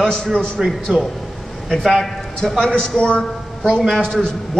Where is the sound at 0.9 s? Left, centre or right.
Right.